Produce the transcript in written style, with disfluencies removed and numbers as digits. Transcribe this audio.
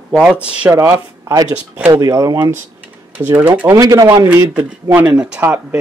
While it's shut off, I just pull the other ones, because you're only going to want to need the one in the top.